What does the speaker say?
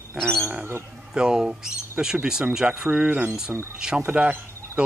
There should be some jackfruit and some champedak.